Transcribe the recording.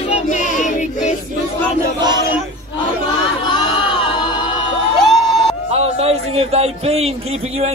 Merry Christmas from the bottom of my heart. How amazing have they been keeping you